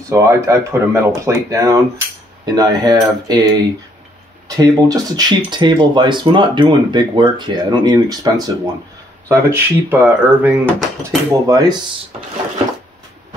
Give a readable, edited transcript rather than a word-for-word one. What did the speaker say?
So I put a metal plate down, and I have a table, just a cheap table vise. We're not doing big work here. I don't need an expensive one. So I have a cheap Irving table vise.